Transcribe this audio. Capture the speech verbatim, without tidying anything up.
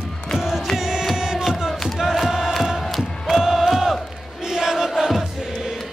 藤本力、お宮の魂。